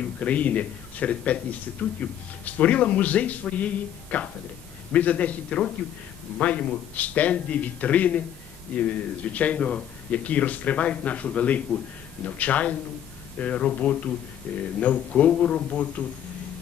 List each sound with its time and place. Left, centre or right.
0.0 s speech: left